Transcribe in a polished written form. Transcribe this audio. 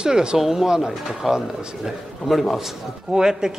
人がそう思わないと変わらないですよね。頑張ります。こうやって。